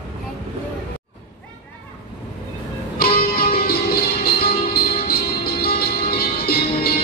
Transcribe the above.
Thank you.